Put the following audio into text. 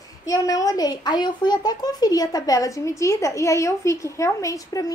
E eu não olhei. Aí eu fui até conferir a tabela de medida e aí eu vi que realmente pra mim